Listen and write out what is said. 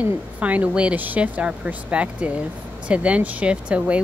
Find a way to shift our perspective, to then shift to the way